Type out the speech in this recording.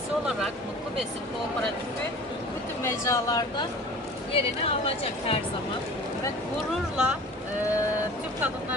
Olarak Mutlu Besin Kooperatifi bütün mecralarda yerini alacak her zaman ve gururla tüm kadınlar.